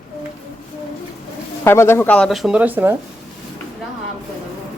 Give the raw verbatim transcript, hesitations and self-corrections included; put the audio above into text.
ফাইমা, দেখো কালারটা সুন্দর আসছে না?